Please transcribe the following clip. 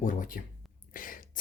У роті.